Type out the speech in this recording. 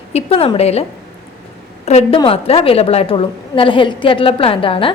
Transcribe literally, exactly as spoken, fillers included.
ഇപ്പോൾ നമ്മുടെ കയ്യിൽ റെഡ് മാത്രമേ അവൈലബിൾ ആയിട്ടുള്ളൂ. നല്ല ഹെൽത്തി ആയിട്ടുള്ള പ്ലാന്റ് ആണ്.